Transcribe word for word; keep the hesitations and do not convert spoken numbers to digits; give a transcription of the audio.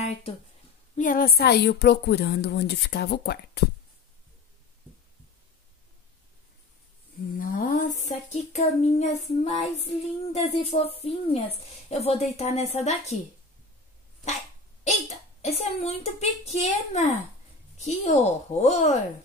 E ela saiu procurando onde ficava o quarto. Nossa, que caminhas mais lindas e fofinhas! Eu vou deitar nessa daqui. Ai, eita, essa é muito pequena! Que horror!